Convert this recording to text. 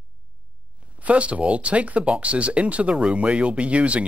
First of all, take the boxes into the room where you'll be using